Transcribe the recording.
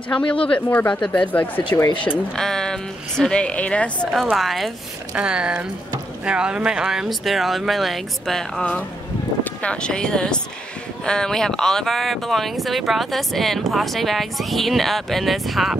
Tell me a little bit more about the bed bug situation. So they ate us alive. They're all over my arms, they're all over my legs, but I'll not show you those. We have all of our belongings that we brought with us in plastic bags heating up in this hot